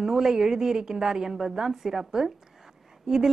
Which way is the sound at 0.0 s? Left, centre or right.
Centre.